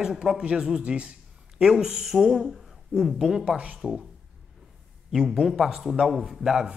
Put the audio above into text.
O próprio Jesus disse: eu sou o bom pastor. E o bom pastor dá a